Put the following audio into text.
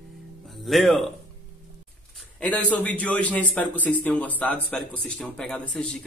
Valeu! Então esse foi o vídeo de hoje, né? Espero que vocês tenham gostado, espero que vocês tenham pegado essas dicas.